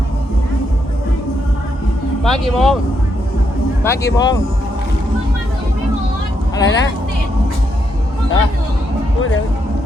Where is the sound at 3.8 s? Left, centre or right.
Centre.